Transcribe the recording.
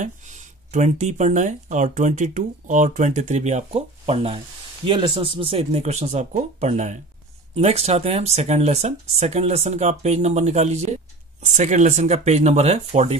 है, 20 पढ़ना है और 22 और 23 भी आपको पढ़ना है। ये लेसन में से इतने क्वेश्चंस आपको पढ़ना है। नेक्स्ट आते हैं हम second lesson. Second lesson का आप पेज नंबर निकाल लीजिए। सेकंड लेसन का पेज नंबर है 44।